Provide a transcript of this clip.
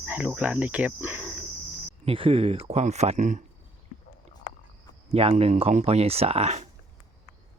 ให้ลูกหลานได้เก็บ นี่คือความฝัน อย่างหนึ่งของพ่อใหญ่สา